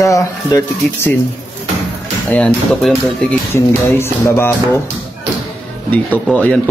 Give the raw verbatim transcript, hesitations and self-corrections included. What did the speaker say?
Dirty kitchen. Ayan, dito po yung dirty kitchen guys, yung lababo. Dito po, ayan po.